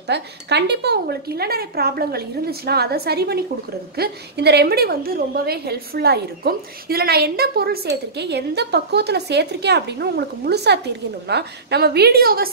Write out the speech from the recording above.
கண்டிப்பாக உங்களுக்கு இளநரை ப்ராப்ளங்கள் இருந்துச்சுன்னா அதை சரி பண்ணி கொடுக்கறதுக்கு இந்த ரெமெடி வந்து ரொம்பவே ஹெல்ப்ஃபுல்லாக இருக்கும். இதில் நான் என்ன பொருள் சேர்த்துருக்கேன், எந்த பக்குவத்தில் சேர்த்துருக்கேன் அப்படின்னு உங்களுக்கு முழுசாக தெரியணும்னா நம்ம வீடியோவை